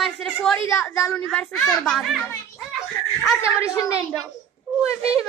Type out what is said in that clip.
Essere fuori dall'universo osservabile. Ah, stiamo riscendendo. Evviva!